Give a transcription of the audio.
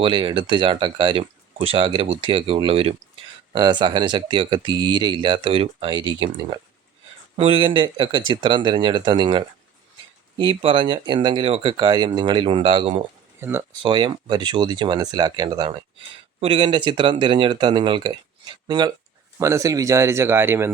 എടുത്തു ചാട്ടക്കാരും കുശാഗ്ര ബുദ്ധിയൊക്കെ ഉള്ളവരും സഹനശക്തിയൊക്കെ തീരെ ഇല്ലാത്തവരും ആയിരിക്കും നിങ്ങൾ. മുരുകന്റെ ഒക്കെ ചിത്രം തിരഞ്ഞെടുത്ത നിങ്ങൾ ഈ പറഞ്ഞ എന്തെങ്കിലുമൊക്കെ കാര്യം നിങ്ങളിൽ ഉണ്ടാകുമോ എന്ന് സ്വയം പരിശോധിച്ച് മനസ്സിലാക്കേണ്ടതാണ്. മുരുകന്റെ ചിത്രം തിരഞ്ഞെടുത്ത നിങ്ങൾക്ക് നിങ്ങൾ മനസ്സിൽ വിചാരിച്ച കാര്യം.